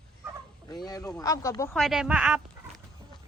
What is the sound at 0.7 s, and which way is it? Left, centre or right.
Speech, centre.